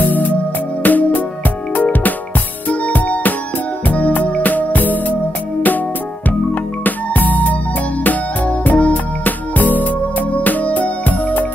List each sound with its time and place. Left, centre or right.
0.0 s music: left
6.2 s music: left